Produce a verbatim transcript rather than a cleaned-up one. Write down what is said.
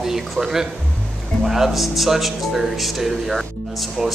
The equipment, labs and such is very state-of-the-art as opposed